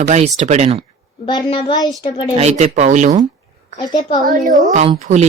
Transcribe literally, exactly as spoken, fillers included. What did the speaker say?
ఇష్టపడెను. బర్నబా ఇష్టపడెను. అయితే పౌలు అయితే పౌలు పంఫూలియా.